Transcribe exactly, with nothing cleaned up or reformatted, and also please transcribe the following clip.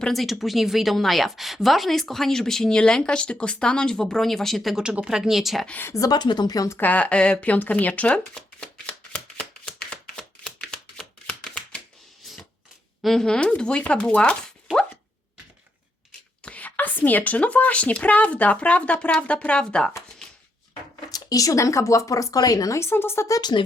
Prędzej czy później wyjdą na jaw. Ważne jest, kochani, żeby się nie lękać, tylko stanąć w obronie właśnie tego, czego pragniecie. Zobaczmy tą piątkę, e, piątkę mieczy. Mhm, dwójka buław. As mieczy, no właśnie, prawda, prawda, prawda, prawda. I siódemka buław po raz kolejny. No i sąd ostateczny.